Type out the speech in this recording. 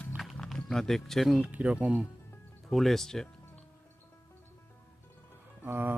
আপনারা দেখছেন কীরকম ফুল এসছে।